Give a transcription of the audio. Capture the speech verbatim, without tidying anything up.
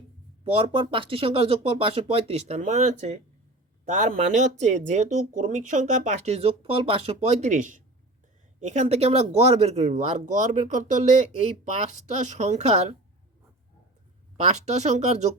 পরপর পাঁচটি সংখ্যার যোগফল পাঁচশো পঁয়ত্রিশ, তার মানে হচ্ছে তার মানে হচ্ছে যেহেতু ক্রমিক সংখ্যা পাঁচটির যোগফল পাঁচশো পঁয়ত্রিশ, এখান থেকে আমরা গড় বের করে নেবো। আর গড় বের করতে হলে এই পাঁচটা সংখ্যার পাঁচটা সংখ্যার যোগ।